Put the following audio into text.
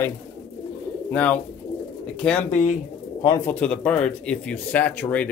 Now, it can be harmful to the birds if you saturate